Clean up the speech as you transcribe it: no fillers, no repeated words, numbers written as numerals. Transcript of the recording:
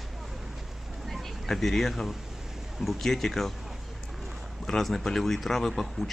Оберегов, букетиков, разные полевые травы пахучие.